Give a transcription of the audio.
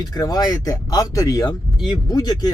Відкриваєте Авторія і будь-який.